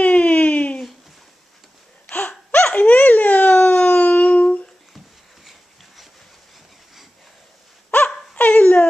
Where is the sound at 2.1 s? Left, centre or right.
Left.